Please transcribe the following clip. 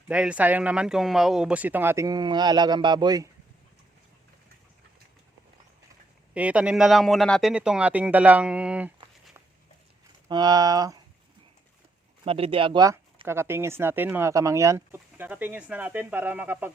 Dahil sayang naman kung mauubos itong ating mga alagang baboy. Itanim na lang muna natin itong ating dalang mga Madre de Agua. Kakatingins natin, mga kamangyan. Kakatingins na natin para makapag